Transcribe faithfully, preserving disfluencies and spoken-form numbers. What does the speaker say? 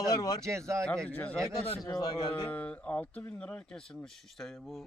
Var. Tabii Ceza geliyor. ceza Evet. Ne kadar kesiliyor. ceza geldi? Ee, altı bin lira kesilmiş işte bu.